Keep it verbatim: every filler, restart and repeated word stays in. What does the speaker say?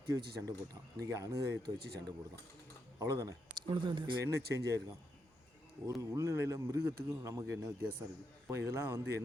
கத்தி வச்சு சண்டை போட்டான். இன்றைக்கி அணு ஆயுதத்தை வச்சு சண்டை போடுதான். அவ்வளோதானே? அவ்வளோதான். இவன் என்ன சேஞ்ச் ஆயிருக்கான்? ஒரு உள்நிலையில் மிருகத்துக்கும் நமக்கு என்ன வித்தியாசம் இருக்குது? இப்போ இதெல்லாம் வந்து என்ன?